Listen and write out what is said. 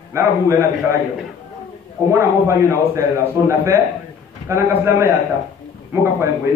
Larabu wena bikala yero. Ko mona mo fa yuna o sel la so na fe kana ka silama ya ta mo ka fa.